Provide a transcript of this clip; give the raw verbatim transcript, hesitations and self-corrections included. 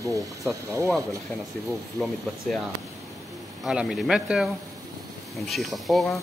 החיבור קצת רעוע ולכן הסיבוב לא מתבצע על המילימטר. נמשיך אחורה.